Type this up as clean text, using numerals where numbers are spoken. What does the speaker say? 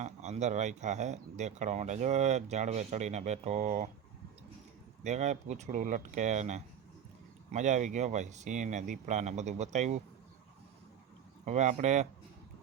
અંદર રાખ્યા છે દેખાડવા માટે. જો એક ઝાડવે ચડીને બેઠો દેખાય, પૂંછડું લટકે ને મજા આવી ગયો ભાઈ. સિંહ ને દીપડા ને બધું બતાવ્યું. હવે આપણે.